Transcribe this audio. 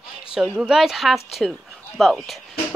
So you guys have to vote.